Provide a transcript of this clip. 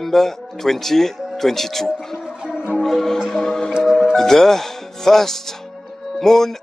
2022. The first moon.